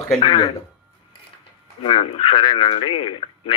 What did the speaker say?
Continue చేద్దాం. సరేనండి.